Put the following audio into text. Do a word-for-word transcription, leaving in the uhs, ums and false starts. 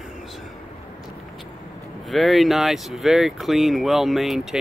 Very nice, very clean, well maintained.